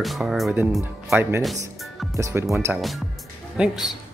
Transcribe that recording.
Car within 5 minutes, just with one towel. Thanks.